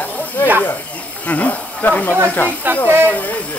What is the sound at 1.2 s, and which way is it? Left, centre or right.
Speech, left.